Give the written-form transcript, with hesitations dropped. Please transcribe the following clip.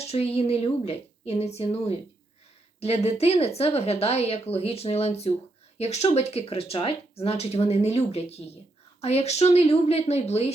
Що її не люблять і не цінують. Для дитини це виглядає як логічний ланцюг. Якщо батьки кричать, значить, вони не люблять її. А якщо не люблять найближчі,